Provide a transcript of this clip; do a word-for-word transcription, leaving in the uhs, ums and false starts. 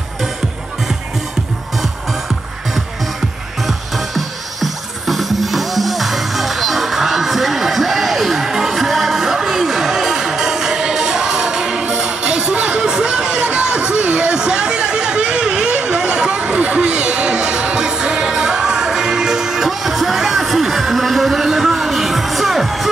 E si va con Sami, ragazzi! E Sami la via B, non la compri qui! Forza ragazzi, non vedere le mani! Su, su!